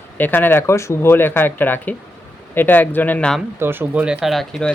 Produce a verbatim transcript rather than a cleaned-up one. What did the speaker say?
এখানে দেখো শুভ লেখা একটা রাখি, এটা একজনের নাম, তো শুভ লেখা রাখি রয়েছে।